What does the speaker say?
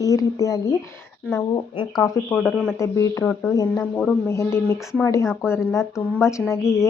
ಈ ರೀತಿಯಾಗಿ ನಾವು ಕಾಫಿ ಪೌಡರು ಮತ್ತು ಬೀಟ್ರೋಟು, ಹೆನ್ನ ಮೂರು ಮೆಹಂದಿ ಮಿಕ್ಸ್ ಮಾಡಿ ಹಾಕೋದ್ರಿಂದ ತುಂಬ ಚೆನ್ನಾಗಿ.